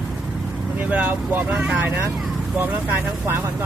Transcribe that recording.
ตรงนี้เวลาวอร์มร่างกายนะ วอร์มร่างกายทั้งขวาก่อน